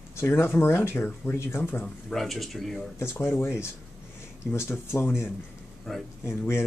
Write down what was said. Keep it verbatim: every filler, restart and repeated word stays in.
So you're not from around here. Where did you come from? Rochester, New York. That's quite a ways. You must have flown in. Right. And we had